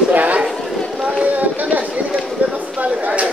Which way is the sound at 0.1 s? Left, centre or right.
Right.